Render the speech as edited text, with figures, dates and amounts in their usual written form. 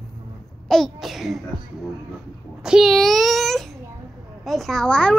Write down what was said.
8, 10. That's how I